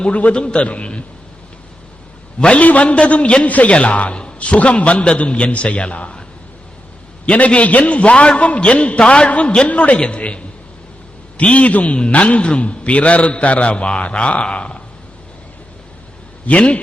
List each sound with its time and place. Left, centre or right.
0.0 s a man's voice: left
2.4 s a man's voice: left
7.3 s a man's voice: left
16.5 s a man's voice: left